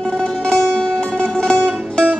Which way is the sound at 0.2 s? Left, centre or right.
Left.